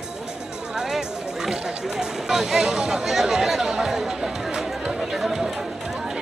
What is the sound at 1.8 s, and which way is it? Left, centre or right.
Speech, centre.